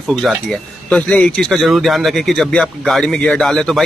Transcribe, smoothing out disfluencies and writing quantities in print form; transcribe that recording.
फूक जाती है। तो इसलिए एक चीज़ का जरूर ध्यान रखें कि जब भी आप गाड़ी में गियर डालें तो भाई।